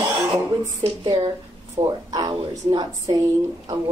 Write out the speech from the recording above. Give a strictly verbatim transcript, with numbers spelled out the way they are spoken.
And they would sit there for hours, not saying a word.